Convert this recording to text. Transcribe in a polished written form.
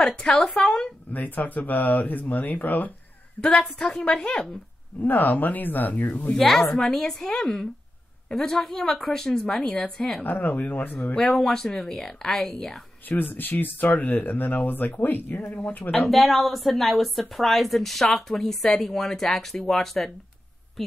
A telephone? They talked about his money, probably. But that's talking about him. No, money's not who you are. Yes, money is him. If they're talking about Christian's money, that's him. I don't know. We didn't watch the movie. We haven't watched the movie yet. Yeah. She started it, and then I was like, wait, you're not going to watch it without me? And then all of a sudden I was surprised and shocked when he said he wanted to actually watch that piece.